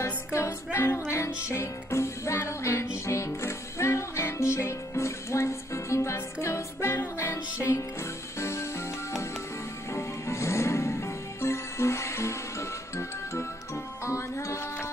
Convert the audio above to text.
Bus goes rattle and shake, rattle and shake, rattle and shake. One spooky bus goes rattle and shake. On a